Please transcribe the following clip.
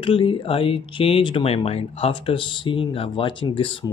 Literally, I changed my mind after seeing and watching this movie.